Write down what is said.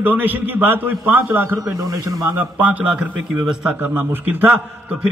Donation की बात हुई, 5 लाख रुपए डोनेशन मांगा, 5 लाख रुपए की व्यवस्था करना मुश्किल था। तो फिर।